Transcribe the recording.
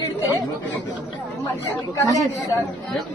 తిడితే మంచిది కళ్యాణి సార్.